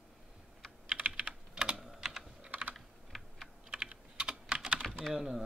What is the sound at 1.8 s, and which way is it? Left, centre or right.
Typing, centre.